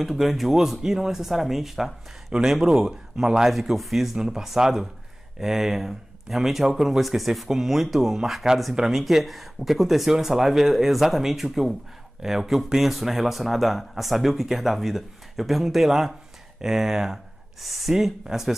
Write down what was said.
Grandioso e não necessariamente, tá? Eu lembro uma live que eu fiz no ano passado, realmente é algo que eu não vou esquecer, ficou muito marcado assim para mim, que o que aconteceu nessa live é exatamente o que eu penso, né, relacionado a saber o que quer da vida. Eu perguntei lá se as pessoas